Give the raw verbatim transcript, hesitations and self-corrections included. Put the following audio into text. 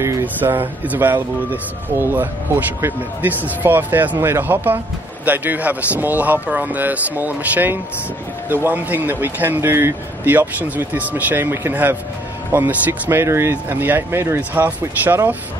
Is, uh, is available with this all uh, Horsch equipment. This is five thousand litre hopper. They do have a small hopper on the smaller machines. The one thing that we can do, the options with this machine, we can have on the six metre is, and the eight metre is half width shut off.